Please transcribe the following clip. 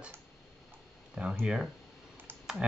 down here.